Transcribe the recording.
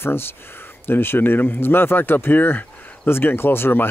Then you shouldn't eat them. As a matter of fact, up here, this is getting closer to my